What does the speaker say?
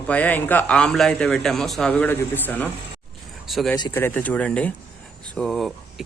Papaya ఇంకా ఆమ్లా అయితే పెట్టాము. సో అవి కూడా చూపిస్తాను. సో గైస్, ఇక్కడైతే చూడండి. సో.